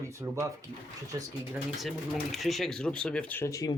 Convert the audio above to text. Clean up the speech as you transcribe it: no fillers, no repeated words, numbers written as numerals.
Lubawki przy czeskiej granicy. Mówił mi: Krzysiek, zrób sobie w trzecim.